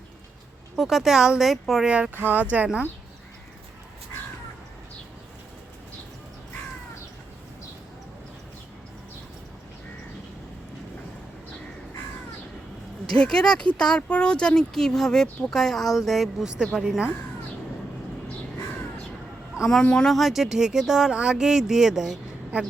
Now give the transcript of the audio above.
পোকাতে আল দেয়, পরে আর খাওয়া যায় না। ঢেকে রাখি, তারপরেও জানি কিভাবে পোকায় আল দেয় বুঝতে পারি না। আমার মনে হয় যে ঢেকে দেওয়ার আগেই দিয়ে দেয়।